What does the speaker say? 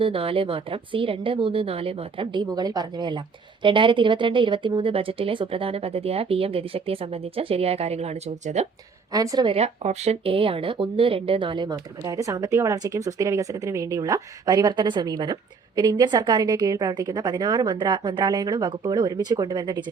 4 മാത്രം, സി 2, 3, 4 മാത്രം, ഡി മുകളിൽ പറഞ്ഞവയെല്ലാം. 2022-23 ബജറ്റിലെ സുപ്രധാന പദ്ധതിയായ PM ഗതിശക്തിയെ സംബന്ധിച്ച് ശരിയായ കാര്യങ്ങളാണ് ചോദിച്ചത്. ആൻസർ വരിക ഓപ്ഷൻ എ ആണ്, 1, 2, 4 മാത്രം. അതായത് സാമ്പത്തിക വളർച്ചയ്ക്കും സുസ്ഥിര വികസനത്തിനും വേണ്ടിയുള്ള പരിവർത്തന സമീപനം. പിന്നെ ഇന്ത്യൻ സർക്കാരിന്റെ കീഴിൽ പ്രവർത്തിക്കുന്ന 16 മന്ത്രാലയങ്ങളും വകുപ്പുകളും ഒരുമിച്ച് കൊണ്ടുവരുന്ന ഡിജിറ്റൽ